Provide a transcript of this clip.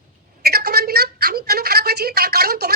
এটা প্রমাণ দিলাম। আমি কেন খারাপ হয়েছি তার কারণ তোমার।